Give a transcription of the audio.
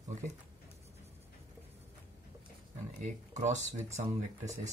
Okay, and A cross with some vector, say.